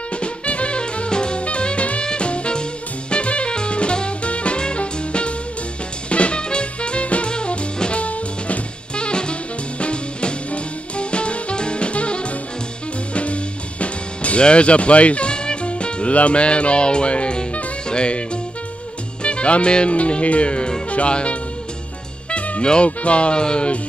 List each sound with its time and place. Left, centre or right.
0.2 s music: left
19.2 s speech: left